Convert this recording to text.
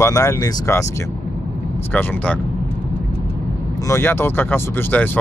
Банальные сказки, скажем так. Но я-то вот как раз убеждаюсь в